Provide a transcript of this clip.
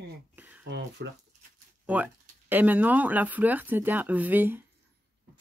En full art. Ouais. Et maintenant, la full art, c'était un V.